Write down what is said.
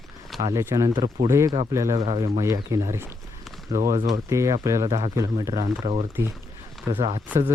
आल्याच्यानंतर पुढे एक आपल्याला गाव आहे मैया किनारी, जवळजवळ ते आपल्याला 10 किलोमीटर अंतरावरती. तसं आजचं.